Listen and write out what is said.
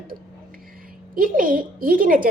ಇಲ್ಲಿ ಈಗಿನ.